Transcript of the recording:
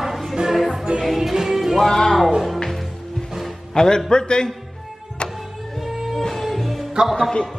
Wow. A ver, birthday. Come, come.